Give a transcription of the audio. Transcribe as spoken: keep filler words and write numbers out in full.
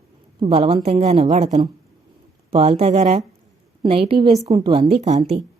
బలవంతంగా నవ్వాడతను. పాలు తాగారా? నైటీ వేసుకుంటూ అంది కాంతి.